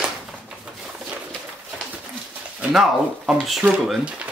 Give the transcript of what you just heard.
And now I'm struggling.